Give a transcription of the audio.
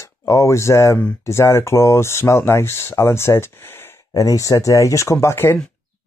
Always designer clothes, smelt nice, Alan said. And he said, he just come back in.